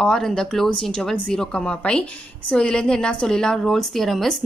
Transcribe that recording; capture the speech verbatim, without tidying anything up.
R in the closed interval zero comma pi. So இதுலேருந்து என்ன சொல்லிடலாம்? Rolle's theorem is.